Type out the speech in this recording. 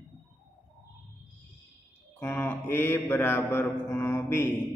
ખૂણો એ બરાબર ખૂણો બી.